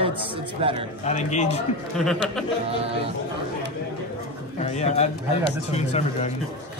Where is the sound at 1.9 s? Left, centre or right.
Centre.